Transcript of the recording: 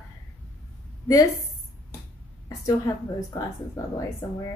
This, I still have those glasses, by the way, somewhere.